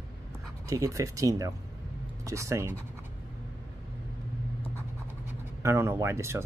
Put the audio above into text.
Ticket 15 though. Just saying. I don't know why this shows.